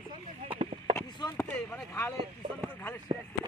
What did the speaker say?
পিছনতে মানে ঘাড়ে, পিছন করে ঘাড়ে।